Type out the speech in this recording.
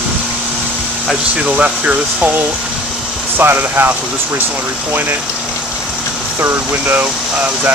As you see to the left here, this whole side of the house was just recently repointed. The third window was